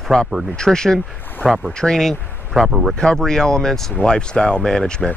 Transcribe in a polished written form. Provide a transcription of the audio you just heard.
Proper nutrition, proper training, proper recovery elements, and lifestyle management.